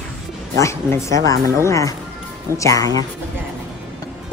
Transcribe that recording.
Rồi mình sẽ vào mình uống trà nha.